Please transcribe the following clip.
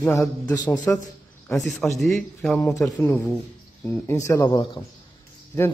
هاد 207 1.6 HDi فيها الموتور في ال nouveau، une seule la.